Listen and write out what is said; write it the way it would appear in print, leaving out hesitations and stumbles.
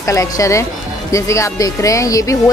Collection है, जैसे कि आप देख रहे हैं। ये भी।